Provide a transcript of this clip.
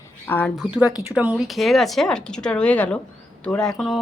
আর ভুতুরা কিছুটা মুড়ি খেয়ে গেছে আর কিছুটা রয়ে গেল, তো ওরা এখনও।